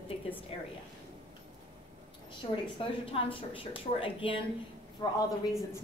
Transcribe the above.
Thickest area. Short exposure time, short, short, short, again, for all the reasons.